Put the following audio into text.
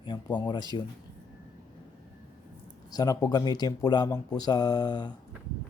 Yan po ang orasyon. Sana po gamitin po lamang po sa